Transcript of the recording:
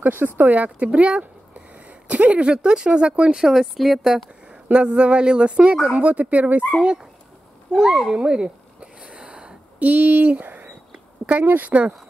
6 октября. Теперь уже точно закончилось лето. Нас завалило снегом. Вот и первый снег. Мэри, Мэри. И, конечно,